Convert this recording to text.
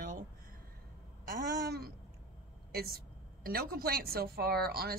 It's no complaints so far.